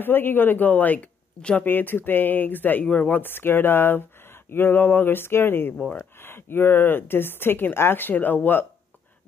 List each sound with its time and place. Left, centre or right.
0.0 s speech: left
1.6 s speech: left